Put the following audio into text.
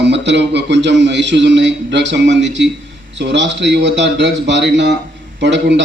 మత్తలో కొంచెం ఇష్యూస్ ఉన్నాయి డ్రగ్స్ సంబంధించి. సో రాష్ట్ర యువత డ్రగ్స్ బారిన పడకుండా.